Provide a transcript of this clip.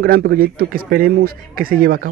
Gran proyecto que esperemos que se lleve a cabo.